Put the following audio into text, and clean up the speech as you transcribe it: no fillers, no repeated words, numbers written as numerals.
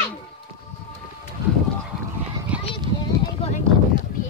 Going to.